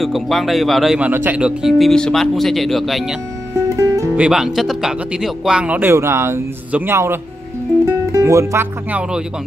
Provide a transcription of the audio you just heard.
Từ cổng quang đây vào đây mà nó chạy được thì TV Smart cũng sẽ chạy được các anh nhé. Về bản chất tất cả các tín hiệu quang nó đều là giống nhau thôi, nguồn phát khác nhau thôi chứ còn.